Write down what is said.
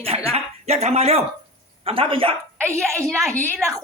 ไหนล่ะ ยักษ์ ยักษ์ทำมาเร็ว ทำท่าเป็นยักษ์ ไอ้เหี้ย ไอ้หีหน้าหีนะ